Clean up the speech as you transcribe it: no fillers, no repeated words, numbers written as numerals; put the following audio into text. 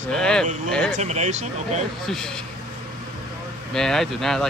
Yeah, a little intimidation, okay. Man, I do not like.